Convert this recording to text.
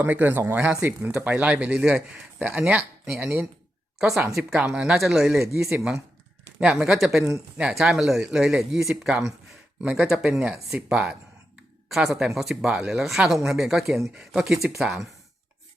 ไม่เกิน 250 มันจะไปไล่ไปเรื่อยๆ แต่อันเนี้ยนี่อันนี้ ก็ 30 กรัมน่าจะเลย rate 20 มั้ง เนี่ยมันก็จะเป็นเนี่ยใช่มันเลย rate 20 กรัม มันก็จะเป็นเนี่ย10 บาท ค่าสแตมป์เขา10 บาทเลย แล้วก็ค่าลงทะเบียนก็เขียนก็คิด 13